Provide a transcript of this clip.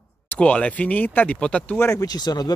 Scuola è finita di potature, qui ci sono due